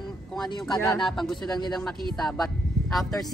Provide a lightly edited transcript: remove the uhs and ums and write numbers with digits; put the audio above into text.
Kung ano yung kaganapan, gusto lang nilang makita, but after